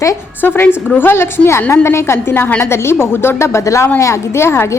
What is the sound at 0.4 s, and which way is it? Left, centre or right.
A woman's voice, left.